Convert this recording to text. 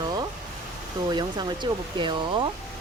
또 영상을 찍어 볼게요.